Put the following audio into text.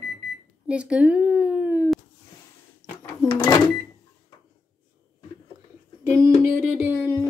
Let's go. Dun, dun, dun, dun.